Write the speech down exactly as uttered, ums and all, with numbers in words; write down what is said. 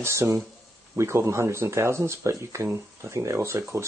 Some, we call them hundreds and thousands, but you can, I think they're also called.